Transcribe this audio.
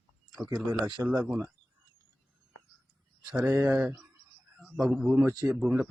ఒక 20 లక్షల దాకా ఉన్నా. సరే, భూమి వచ్చి భూమిలో.